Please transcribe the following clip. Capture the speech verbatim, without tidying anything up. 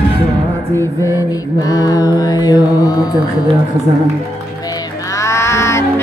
התעוררתי ונגמר היום, אתם חדר החזן.